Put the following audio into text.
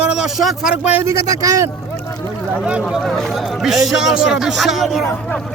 দর্শক, ফারুক ভাই এদিকে তাকায়েন, বিশাল বড়, বিশাল বড়।